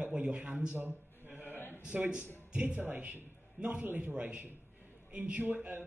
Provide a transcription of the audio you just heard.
Where your hands are. So it's titillation, not alliteration. Enjoy.